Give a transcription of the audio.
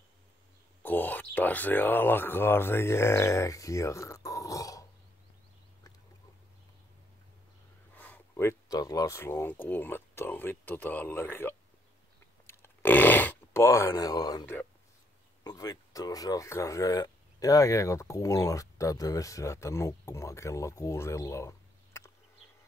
Kohta se alkaa se jääkiekko. Vittu, että Laslo on kuumetta, on vittu tää allergia. Pahenee on. Mut vittu, jos jatkaa siellä jääkiekot kuunnella, sitten täytyy vissiin lähteä nukkumaan kello 6 illalla.